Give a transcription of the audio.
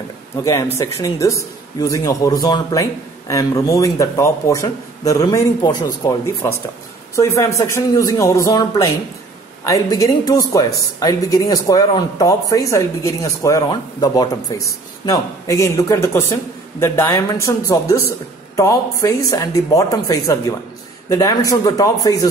Okay, I am sectioning this using a horizontal plane. I am removing the top portion. The remaining portion is called the frustum. So if I am sectioning using a horizontal plane, I will be getting two squares. I will be getting a square on top face, I will be getting a square on the bottom face. Now, again, look at the question. The dimensions of this top face and the bottom face are given. The dimension of the top face is